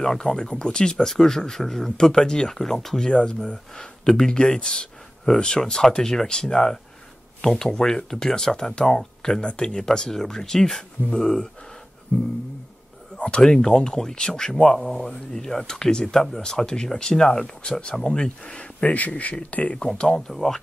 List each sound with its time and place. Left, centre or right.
0.0 s speech: centre
2.5 s speech: centre
3.1 s speech: left
13.1 s speech: left
18.9 s speech: left
20.1 s speech: centre